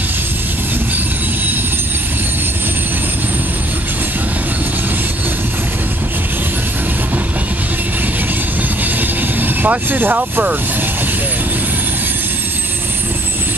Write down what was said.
Busted helpers.